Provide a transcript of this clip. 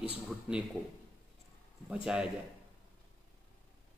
इस घुटने को बचाया जाए।